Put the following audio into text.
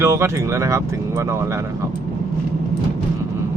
โลก็ถึงแล้วนะครับ ถึงวานอนแล้วนะครับ